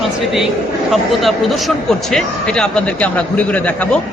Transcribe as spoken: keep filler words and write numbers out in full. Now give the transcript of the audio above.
সাংস্কৃতিক সভ্যতা প্রদর্শন করছে, এটা আপনাদেরকে আমরা ঘুরে ঘুরে দেখাবো।